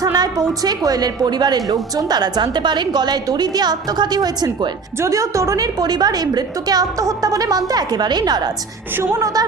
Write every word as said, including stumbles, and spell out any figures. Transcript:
থানায় পৌঁছে কোয়েলের পরিবারের লোকজন তারা জানতে পারেন গলায় দড়ি দিয়ে আত্মঘাতী হয়েছেন কোয়েল। যদিও তরুণীর পরিবার এই মৃত্যুকে আত্মহত্যা বলে মানতে একেবারেই নারাজ। সুমন ও তার।